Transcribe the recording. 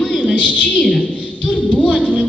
Мила, щира, турботлива.